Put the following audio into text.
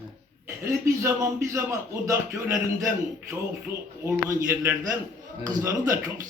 Hele bir zaman bir zaman o dağ köylerinden, soğuk su olan yerlerden kızları da çok.